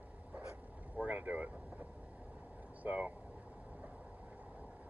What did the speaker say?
We're going to do it. So.